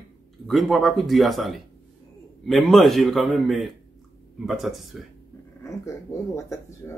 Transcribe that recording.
Grenn pwa pa kwit, diri a sale. Men m manje l kanmenm, men m pa t satisfè. Ok, ou pa t satisfè.